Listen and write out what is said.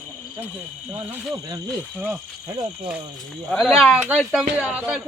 કેમ છે? તમારું નામ શું? ભેમજી? હેડો તો જઈએ. અલ્યા આગળ તમે આગળ.